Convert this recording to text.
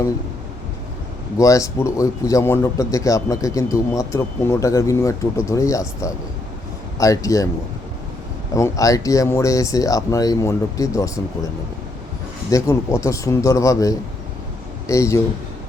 গয়েশপুর ওই পূজা মণ্ডপটা দেখে আপনাকে কিন্তু মাত্র 15 টাকার বিনিময়ে টোটো ধরেই আসতে হবে আইটিআই মোড়। এবং আইটিআই মোড়ে এসে আপনার এই মণ্ডপটি দর্শন করে নেবেন। দেখুন কত সুন্দরভাবে এই যে।